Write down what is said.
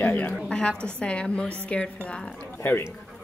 Yeah. I have to say, I'm most scared for that. Herring.